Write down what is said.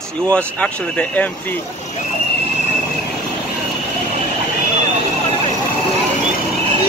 He was actually the MP.